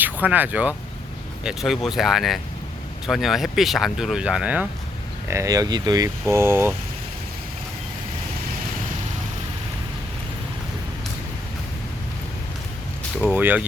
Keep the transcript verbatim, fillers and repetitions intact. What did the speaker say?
시원하죠. 예, 저기 보세요. 안에 전혀 햇빛이 안 들어오잖아요. 예, 여기도 있고 또 여기.